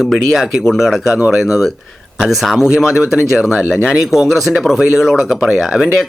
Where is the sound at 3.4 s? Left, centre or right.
Centre.